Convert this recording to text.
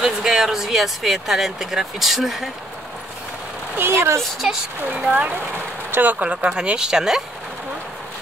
Więc Gaja rozwija swoje talenty graficzne. I Jaki chcesz kolor? Czego kolor, kochanie? Ściany? Mhm.